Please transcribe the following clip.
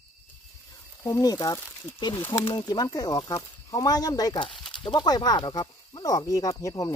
ฮ่มนี่ก็เป็นอีกฮ่มหนึ่งที่มันเคยออกครับ เฮามายามใดก็จะบ่ค่อยพลาดหรอกครับ มันออกดีครับ เห็ดฮ่ม